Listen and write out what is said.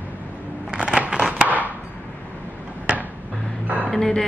And it